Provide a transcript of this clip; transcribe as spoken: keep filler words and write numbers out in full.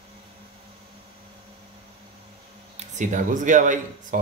सीधा घुस गया भाई।